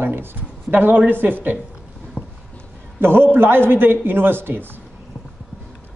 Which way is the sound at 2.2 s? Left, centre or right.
Left.